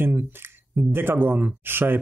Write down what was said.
In decagon shape.